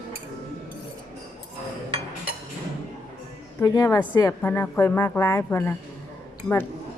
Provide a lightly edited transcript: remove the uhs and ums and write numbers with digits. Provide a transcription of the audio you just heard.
พ่อใหญ่ว่าแซ่บพะนะ ข้อยมักหลายพะนะ บัด